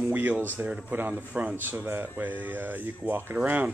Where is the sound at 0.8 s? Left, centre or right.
Right.